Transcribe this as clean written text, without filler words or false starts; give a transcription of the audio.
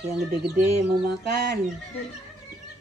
Yang gede-gede mau makan.